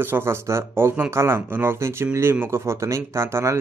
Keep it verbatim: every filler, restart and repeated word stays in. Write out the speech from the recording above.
Sohasida "Oltin qalam" o'n oltinchi milliy mukofotining tantanali.